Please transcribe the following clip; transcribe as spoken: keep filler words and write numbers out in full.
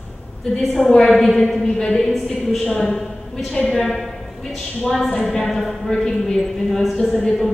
To this award given to me by the institution which I dreamt, which once I dreamt of working with when I was just a little.